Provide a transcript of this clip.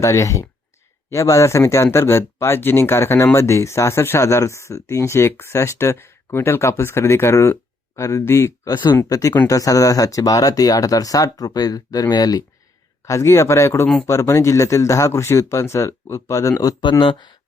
आली आहे. या बाजार समितीअंतर्गत पाच जिनिंग कारखान्यांमध्ये 66,361 क्विंटल कापूस खरेदी असून प्रति क्विंटल 7,712 ते 8,060 रुपये दर मिळाले. खाजगी व्यापाऱ्याकडून परभणी जिल्ह्यातील 10 कृषी उत्पन्न.